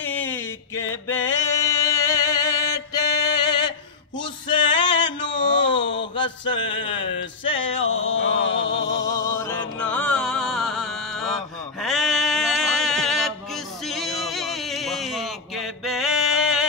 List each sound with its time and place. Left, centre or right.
0.0 s a sound: centre
6.1 s mantra: centre
7.4 s music: centre
7.7 s music: left
9.0 s music: centre
13.8 s a sound: centre